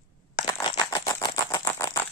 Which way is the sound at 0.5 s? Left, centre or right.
Centre.